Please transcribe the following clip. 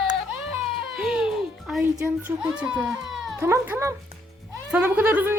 Hey, ay canım çok acıdı. Tamam tamam. Sana bu kadar uzun.